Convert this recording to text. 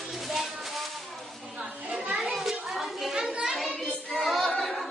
Okay.